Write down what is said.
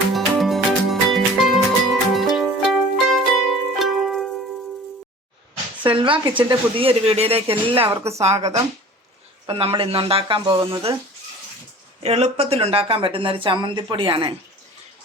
സെൽവ കിച്ചന്റെ പുതിയൊരു വീഡിയോയിലേക്ക് എല്ലാവർക്കും സ്വാഗതം. അപ്പം നമ്മൾ ഇന്നുണ്ടാക്കാൻ പോകുന്നത് എളുപ്പത്തിലുണ്ടാക്കാൻ പറ്റുന്ന ഒരു ചമ്മന്തിപ്പൊടിയാണ്.